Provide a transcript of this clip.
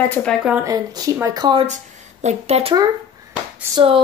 Better background and keep my cards like better. So.